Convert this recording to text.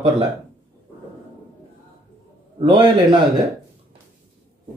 அப்பரில். லோயரில் என்ன ஆகுது?